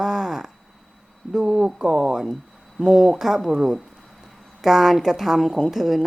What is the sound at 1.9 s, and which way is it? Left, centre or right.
Speech, centre.